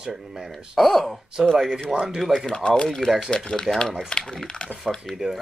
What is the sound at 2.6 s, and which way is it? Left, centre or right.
Speech, left.